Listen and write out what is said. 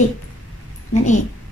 10 นั่นเอง